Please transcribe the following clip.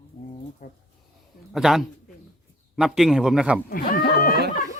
อ๋อครับ อาจารย์ นับกิ่งให้ผมนะครับ